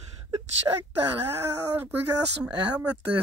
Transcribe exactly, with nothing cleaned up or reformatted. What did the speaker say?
Check that out. We got some amethyst.